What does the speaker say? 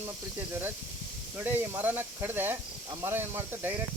ನಿಮ್ಮ ಪ್ರೀತಿಯ ದೇವರಾಜ್. ನೋಡಿ, ಈ ಮರನ ಕಡ್ದೆ. ಆ ಮರ ಏನು ಮಾಡುತ್ತೆ, ಡೈರೆಕ್ಟ್.